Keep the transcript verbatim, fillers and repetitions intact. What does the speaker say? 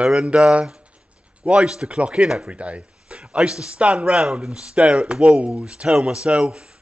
And, uh, well, I used to clock in every day. I used to stand round and stare at the walls, tell myself,